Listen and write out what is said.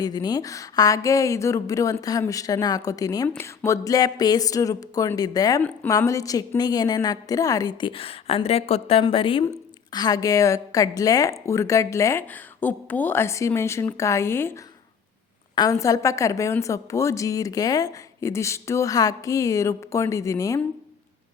ಇದ್ದೀನಿ. ಹಾಗೆ ಇದು ರುಬ್ಬಿರುವಂತಹ ಮಿಶ್ರಣ ಹಾಕೋತೀನಿ. ಮೊದಲೇ ಪೇಸ್ಟು ರುಬ್ಕೊಂಡಿದ್ದೆ. ಮಾಮೂಲಿ ಚಟ್ನಿಗೆ ಏನೇನು ಹಾಕ್ತೀರೋ ಆ ರೀತಿ, ಅಂದರೆ ಕೊತ್ತಂಬರಿ, ಹಾಗೆ ಕಡಲೆ, ಹುರ್ಗಡ್ಲೆ, ಉಪ್ಪು, ಹಸಿಮೆಣ್ಸಿನ್ಕಾಯಿ, ಒಂದು ಸ್ವಲ್ಪ ಕರಿಬೇವಿನ ಸೊಪ್ಪು, ಜೀರಿಗೆ, ಇದಿಷ್ಟು ಹಾಕಿ ರುಬ್ಕೊಂಡಿದ್ದೀನಿ.